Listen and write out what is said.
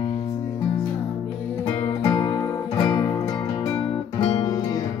Preciso saber. Minha.